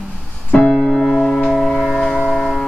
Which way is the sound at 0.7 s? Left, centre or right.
Left.